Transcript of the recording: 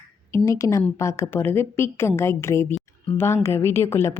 இன்றைக்கி நம்ம பார்க்க போகிறது பீக்கங்காய் கிரேவி. வாங்க வீடியோக்குள்ளே.